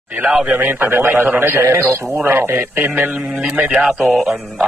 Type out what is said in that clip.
Di là ovviamente della ragione dietro, nessuno. E nell'immediato.